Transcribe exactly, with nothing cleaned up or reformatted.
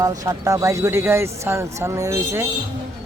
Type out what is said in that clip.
সাতটা বাইশ ঘটিকায় স্নান হয়েছে।